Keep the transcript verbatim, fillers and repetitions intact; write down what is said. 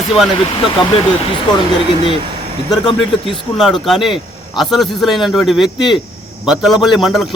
శివ అనే వ్యక్తితో కంప్లైంట్ తీసుకోవడం జరిగింది. ఇద్దరు కంప్లైంట్లు తీసుకున్నాడు. కానీ అసలు సిసలైనటువంటి వ్యక్తి బత్తలపల్లి మండల.